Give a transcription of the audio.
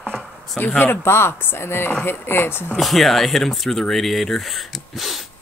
Somehow. You hit a box and then it hit it. Yeah, I hit him through the radiator.